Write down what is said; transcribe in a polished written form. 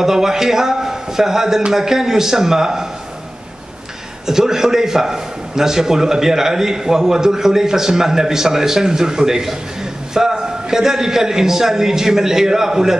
وضواحيها، فهذا المكان يسمى ذو الحليفة. الناس يقولوا أبيار علي، وهو ذو الحليفة، سماه النبي صلى الله عليه وسلم ذو الحليفة. فكذلك الإنسان اللي يجي من العراق ولا.